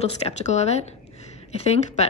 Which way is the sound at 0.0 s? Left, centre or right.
Left.